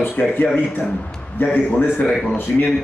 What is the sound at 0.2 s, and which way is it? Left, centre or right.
Speech, left.